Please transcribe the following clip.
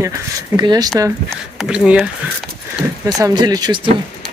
И, конечно, блин, я на самом деле чувствую.